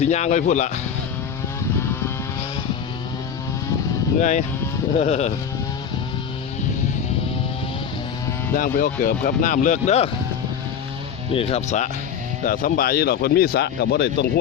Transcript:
สิย่างไปพู้นละ เมื่อย ย่างไปเอาเกิบครับ น้ำเลิกเด้อ นี่ครับสระ แต่สำบายอยู่ดอก เพิ่นมีสระก็บ่ได้ต้องห่